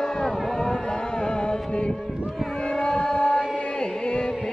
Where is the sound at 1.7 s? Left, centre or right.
Left.